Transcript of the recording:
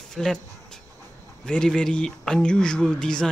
Flat, very, very unusual design.